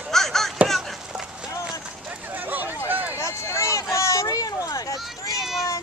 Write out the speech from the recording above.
Hurry, hurry, get out there! That's 3 and 1. That's 3 and 1. That's 3 and 1.